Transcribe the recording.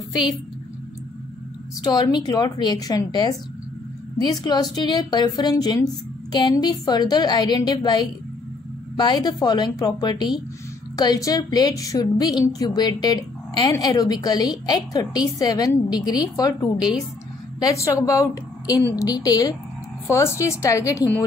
Fifth, stormy clot reaction test. These Clostridial perfringens can be further identified by the following property. Culture plate should be incubated anaerobically at 37 degree for 2 days. Let's talk about in detail. First is target